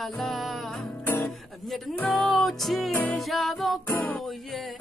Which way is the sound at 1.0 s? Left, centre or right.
Left.